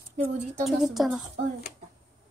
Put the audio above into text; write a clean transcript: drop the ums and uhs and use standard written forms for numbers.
내가 어디 있다 저기 있잖아. 어, 여기 있다.